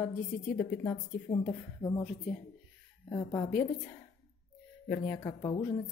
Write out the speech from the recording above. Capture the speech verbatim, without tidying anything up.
От десяти до пятнадцати фунтов вы можете, э, пообедать, вернее, как поужинать.